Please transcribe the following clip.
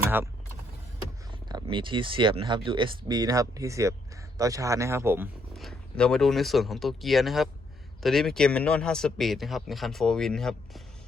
นะครับ ครับมีที่เสียบนะครับ USB นะครับ ที่เสียบเตาชาร์จนะครับผม เรามาดูในส่วนของตัวเกียร์นะครับ ตัวนี้เป็นเกียร์ manual 5 speed นะครับในคัน4 wheel ครับ